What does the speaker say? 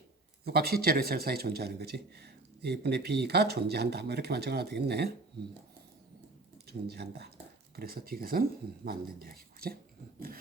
이 값이 0에서 L 사이 존재하는 거지. a분의 b가 존재한다. 뭐 이렇게만 적어놔도 되겠네. 존재한다. 그래서 디귿은 맞는 이야기고, 그지?